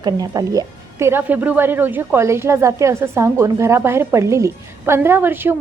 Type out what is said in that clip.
करण्यात आली आहे. 13 फेब्रुवारी रोजी कॉलेजला जाते असं सांगून घराबाहेर पडलेली 15 वर्षीय.